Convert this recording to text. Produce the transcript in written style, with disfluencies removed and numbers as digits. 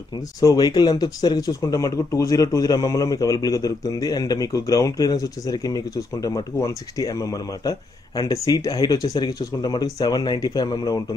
So vehicle length వచ్చేసరికి చూసుకుంటే మటుకు 2020 mm లో మీకు అవైలబుల్ గా దొరుకుతుంది. అండ్ మీకు గ్రౌండ్ క్లియరెన్స్ వచ్చేసరికి మీకు చూసుకుంటే మటుకు 160 mm అనమాట. And seat height వచ్చేసరికి చూసుకుంటే మటుకు 795 mm లో ఉంటుంది.